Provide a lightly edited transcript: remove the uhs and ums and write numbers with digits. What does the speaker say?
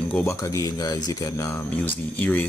Go back again, guys. You can use the erase.